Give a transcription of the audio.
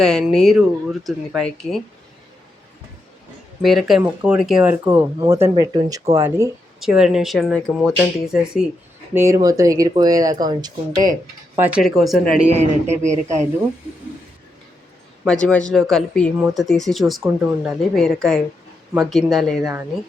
నీరు ఊరుతుంది పైకి. బీరకాయ ముక్క ఉడికే వరకు మూతను పెట్టి ఉంచుకోవాలి. చివరి నిమిషంలో ఇక మూతను తీసేసి నీరు మొత్తం ఎగిరిపోయేదాకా ఉంచుకుంటే పచ్చడి కోసం రెడీ అయినట్టే బీరకాయలు. మధ్య మధ్యలో కలిపి మూత తీసి చూసుకుంటూ ఉండాలి బీరకాయ మగ్గిందా లేదా అని.